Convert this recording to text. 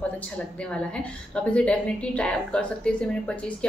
बहुत अच्छा लगने वाला है। तो आप इसे definitely try out कर सकते हैं। इसे मैंने परचेज किया।